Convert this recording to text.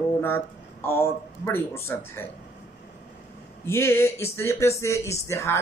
और बड़ी वसअत है। ये इस तरीके से इज्तिहाद।